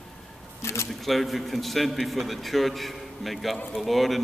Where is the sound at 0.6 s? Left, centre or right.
Left.